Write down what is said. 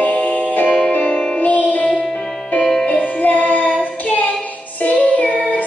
Me, if love can see.